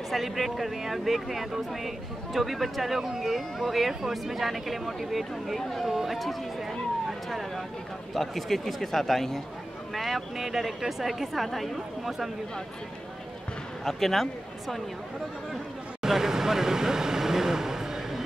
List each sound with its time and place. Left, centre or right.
0.1 s speech: centre
5.9 s speech: centre
8.1 s a man's voice: centre
13.8 s a man's voice: centre
16.0 s vehicle: centre